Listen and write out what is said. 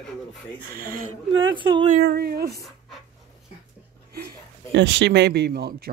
That's hilarious. Yeah, she may be milk drunk.